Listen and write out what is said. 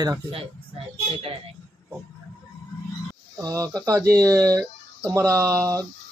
નાખી. સહી કરાવી નાખી. કાકા, જે તમારા